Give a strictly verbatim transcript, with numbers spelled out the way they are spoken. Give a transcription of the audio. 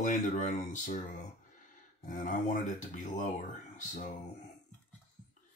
Landed right on the servo, and I wanted it to be lower, so.